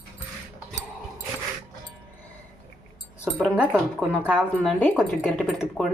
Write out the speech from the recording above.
శుభ్రంగా కలుపుకుందాం. కాలుతుందండి, కొంచెం గరిటె పెట్టి తిప్పుకోండి.